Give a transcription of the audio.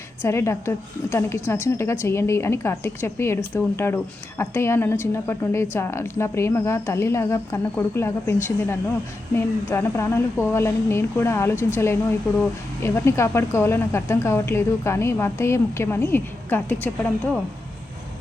సరే డాక్టర్, తనకి నచ్చినట్టుగా చెయ్యండి అని కార్తీక్ చెప్పి ఏడుస్తూ ఉంటాడు. అత్తయ్య నన్ను చిన్నప్పటి నుండి చాలా ప్రేమగా తల్లిలాగా కన్న కొడుకులాగా పెంచింది నన్ను. నేను తన ప్రాణాలు పోవాలని నేను కూడా ఆలోచించలేను. ఇప్పుడు ఎవరిని కాపాడుకోవాలో నాకు అర్థం కావట్లేదు, కానీ మా అత్తయ్యే ముఖ్యమని కార్తీక్ చెప్పడంతో.